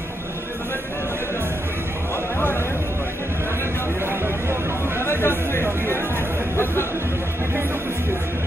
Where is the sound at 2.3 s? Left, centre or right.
Left.